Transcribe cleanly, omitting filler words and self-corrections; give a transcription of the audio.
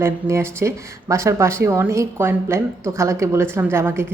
Plant নিয়ে আসছে। বাসার পাশেই অনেক কয়েন প্ল্যান্ট। তো খালাকে বলেছিলাম যে আমাকে।